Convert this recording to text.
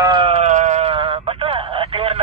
Basta clear na.